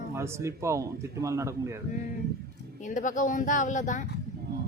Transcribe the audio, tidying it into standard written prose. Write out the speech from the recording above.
அது ஸ்லிப் ஆகும், திட்டு மேலே நடக்க முடியாது. இந்த பக்கம் உந்தா அவ்வளோதான்.